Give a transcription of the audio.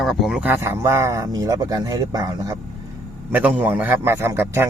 กับผมลูกค้าถามว่ามีรับประกันให้หรือเปล่านะครับ ไม่ต้องห่วงนะครับ มาทำกับช่าง